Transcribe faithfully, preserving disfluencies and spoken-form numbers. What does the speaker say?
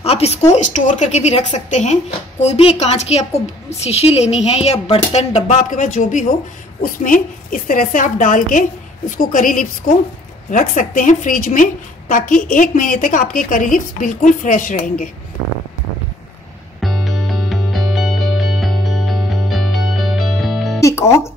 आप इसको स्टोर करके भी रख सकते हैं। कोई भी एक कांच की आपको शीशी लेनी है या बर्तन, डब्बा आपके पास जो भी हो, उसमें इस तरह से आप डाल के इसको करी लीव्स को रख सकते हैं फ्रिज में, ताकि एक महीने तक आपके करी लीव्स बिल्कुल फ्रेश रहेंगे। एक और।